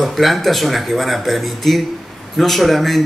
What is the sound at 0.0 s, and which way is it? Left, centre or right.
Speech, centre.